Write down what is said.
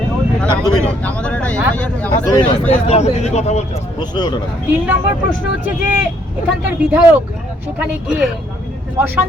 একদমই নয়, একদমই নয়, প্রশ্নই ওঠে না। 3 নম্বর প্রশ্ন হচ্ছে যে এখানকার বিধায়ক সেখানে গিয়ে অশান্তি।